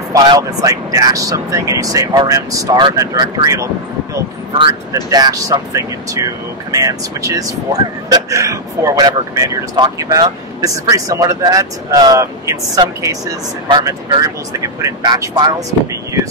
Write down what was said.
File that's like dash something, and you say rm star in that directory, it'll convert the dash something into command switches for whatever command you're just talking about. This is pretty similar to that. In some cases, environmental variables that get put in batch files can be used.